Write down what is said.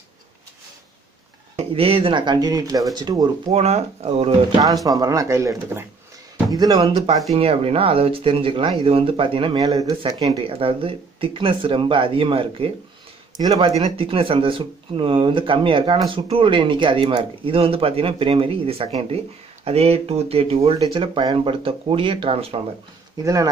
இதே இது நான் கண்டினியூட்டியில் வச்சுட்டு ஒரு போன ஒரு டிரான்ஸ்ஃபார்மரை நான் கையில் எடுத்துக்கிறேன். இதில் வந்து பார்த்தீங்க அப்படின்னா அதை வச்சு தெரிஞ்சுக்கலாம். இது வந்து பார்த்தீங்கன்னா மேலே இருக்கிற செகண்டரி, அதாவது திக்னஸ் ரொம்ப அதிகமாக இருக்குது. இதில் பார்த்தீங்கன்னா திக்னஸ் அந்த வந்து கம்மியாக இருக்குது, ஆனால் சுற்றுகளுடைய எண்ணிக்கை அதிகமாக இருக்குது. இது வந்து பார்த்தீங்கன்னா பிரைமரி, இது செகண்டரி. அதே 230 வோல்டேஜில் பயன்படுத்தக்கூடிய டிரான்ஸ்ஃபார்மர். இதில் நான்